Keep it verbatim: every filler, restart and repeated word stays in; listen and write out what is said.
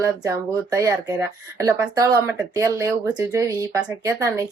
ગુલાબ જાંબુ તૈયાર કર્યા. એટલે પાછા તળવા માટે તેલ લેવું પછી જોઈ, એ પાછા કહેતા નહીં.